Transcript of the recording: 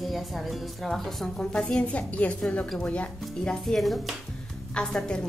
Ya sabes, los trabajos son con paciencia y esto es lo que voy a ir haciendo hasta terminar.